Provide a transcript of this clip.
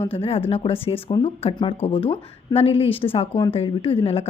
ಅಂತಂದರೆ ಅದನ್ನು ಕೂಡ ಸೇರಿಸ್ಕೊಂಡು ಕಟ್ ಮಾಡ್ಕೋಬೋದು. ನಾನಿಲ್ಲಿ ಇಷ್ಟು ಸಾಕು ಅಂತ ಹೇಳ್ಬಿಟ್ಟು ಇದನ್ನೆಲ್ಲ.